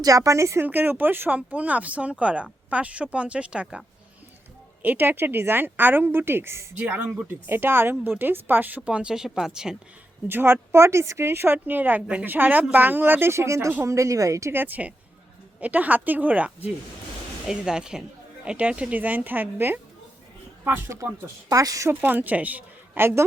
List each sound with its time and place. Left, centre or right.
0.0 s speech: right
0.6 s speech: right
1.4 s speech: right
4.8 s speech: right
6.7 s speech: right; by 9.7 s centre
10.2 s speech: right
11.3 s speech: right
14.5 s speech: right
17.5 s speech: centre; by 20.9 s right
21.5 s speech: right
22.0 s speech: right
23.0 s speech: right